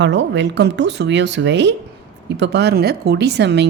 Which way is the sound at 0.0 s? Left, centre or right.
Right.